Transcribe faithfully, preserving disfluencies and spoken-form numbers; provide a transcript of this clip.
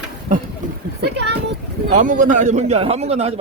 새끼 아무 아무거나 하지 뭔게 아무거나 하지 마.